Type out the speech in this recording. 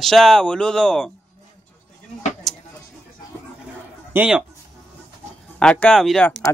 Allá, boludo. Niño. Acá, mirá.